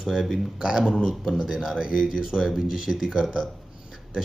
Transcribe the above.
Soybean काय म्हणून उत्पन्न देणार आहे? हे जे सोयाबीनची शेती करतात त्या.